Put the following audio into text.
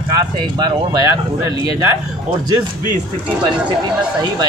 सरकार से एक बार और बयान पूरे लिए जाए और जिस भी स्थिति परिस्थिति में सही।